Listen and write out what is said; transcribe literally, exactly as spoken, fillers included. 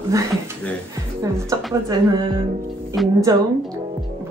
네. 그래서 첫 번째는 인정.